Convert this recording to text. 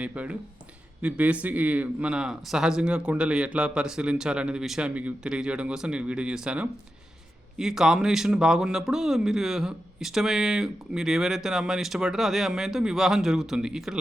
అయిపోయాడు. ఇది బేసిక్ మన సహజంగా కుండలు ఎట్లా పరిశీలించాలనేది విషయం మీకు తెలియజేయడం కోసం నేను వీడియో చేశాను. ఈ కాంబినేషన్ బాగున్నప్పుడు మీరు ఎవరైతే అమ్మాయిని ఇష్టపడ్డారో అదే అమ్మాయితో మీ వివాహం జరుగుతుంది. ఇక్కడ.